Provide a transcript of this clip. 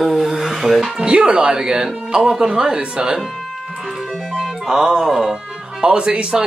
You're alive again. Oh, I've gone higher this time. Oh. Oh, so each time.